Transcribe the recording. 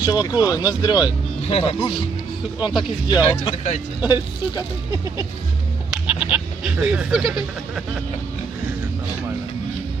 Чуваку ноздрёй. Он так и сделал. Вдыхайте, вдыхайте. Сука ты. Сука ты. Нормально.